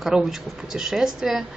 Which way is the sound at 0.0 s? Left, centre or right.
Centre.